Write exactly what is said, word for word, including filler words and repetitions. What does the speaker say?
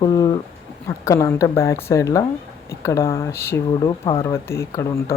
పక్కన అంటే back side ల ఇక్కడ శివుడు, పార్వతి ఇక్కడ ఉంటారు.